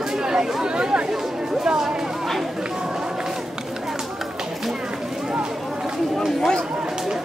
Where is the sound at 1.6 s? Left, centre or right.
Centre.